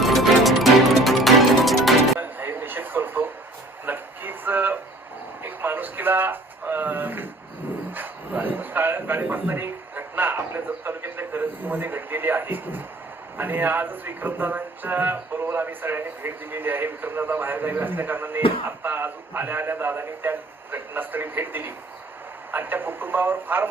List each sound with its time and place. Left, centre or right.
0.0 s music: centre
2.1 s a sound: right
9.2 s a man's voice: right